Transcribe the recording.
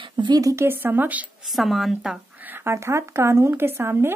विधि के समक्ष समानता, अर्थात कानून के सामने।